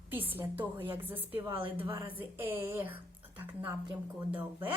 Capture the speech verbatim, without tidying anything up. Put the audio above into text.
Після того, як заспівали два рази ех, отак напрямку до.